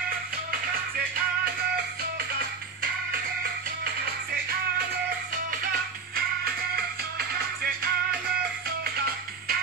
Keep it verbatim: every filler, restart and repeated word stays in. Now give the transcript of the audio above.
Say I love soca. Say I love soca. Say I love soca.